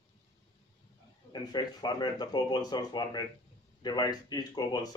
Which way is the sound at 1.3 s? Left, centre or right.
Centre.